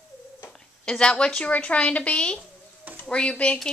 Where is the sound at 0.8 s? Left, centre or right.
Centre.